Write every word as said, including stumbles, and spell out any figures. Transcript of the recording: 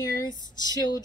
Children.